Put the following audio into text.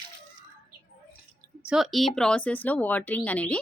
So ఈ ప్రాసెస్లో watering అనేది.